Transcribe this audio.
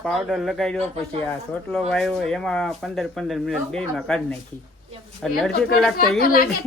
Powder લગાડ્યો, પછી આ સોટલો વાયો, એમાં 15-15 મિનિટ બેમાં કાઢી નાખી, એટલે અડધી કલાક તો એ.